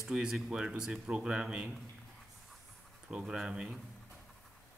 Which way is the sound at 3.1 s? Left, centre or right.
Centre.